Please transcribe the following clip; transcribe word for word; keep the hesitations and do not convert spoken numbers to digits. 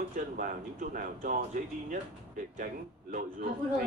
Bước chân vào những chỗ nào cho dễ đi nhất để tránh lội ruộng.